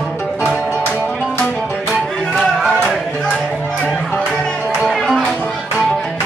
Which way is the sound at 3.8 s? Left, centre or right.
Left.